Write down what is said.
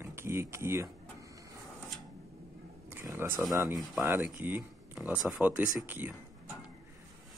Aqui, aqui, ó. Agora só dá uma limpada aqui. Agora só falta esse aqui, ó.